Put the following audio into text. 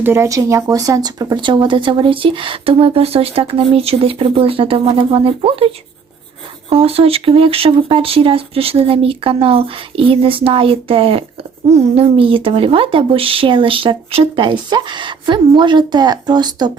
До речі, ніякого сенсу пропрацьовувати це в олівці, тому я просто ось так намічу десь приблизно, де в мене вони будуть. Колосочки, ви, якщо ви перший раз прийшли на мій канал і не знаєте, ну, не вмієте малювати або ще лише вчитеся, ви можете просто.